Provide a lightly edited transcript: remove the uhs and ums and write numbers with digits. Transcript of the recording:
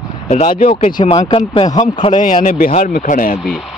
राज्यों के सीमांकन पे हम खड़े हैं, यानी बिहार में खड़े हैं अभी।